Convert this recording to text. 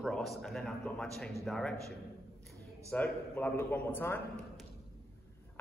Cross, and then I've got my change of direction. So we'll have a look one more time.